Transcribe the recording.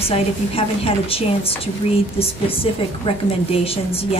If you haven't had a chance to read the specific recommendations yet.